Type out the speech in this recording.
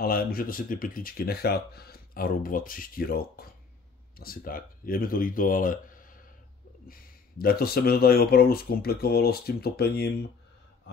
Ale můžete si ty pytlíčky nechat a roubovat příští rok. Asi tak. Je mi to líto, ale letos se mi to tady opravdu zkomplikovalo s tím topením.